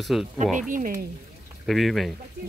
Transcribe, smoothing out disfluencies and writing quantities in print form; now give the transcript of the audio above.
是哇，baby 美，baby 美。